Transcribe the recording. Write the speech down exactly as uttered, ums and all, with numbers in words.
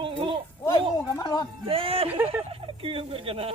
โอ้ยงูกับมันรถ คือเหมือนกันนะ